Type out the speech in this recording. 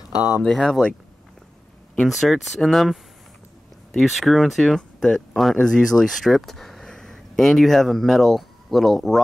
They have like inserts in them that you screw into that aren't as easily stripped, and you have a metal little